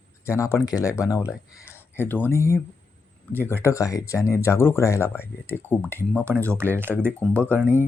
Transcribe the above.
ज्यांना आपण केलं आहे, बनवलं आहे, हे दोन्हीही जे घटक आहेत ज्याने जागरूक राहायला पाहिजे ते खूप ढिम्मपणे झोपलेले आहेत. अगदी कुंभकर्णी.